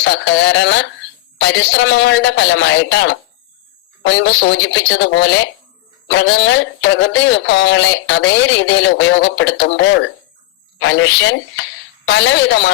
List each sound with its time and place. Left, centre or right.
0.0 s speech: left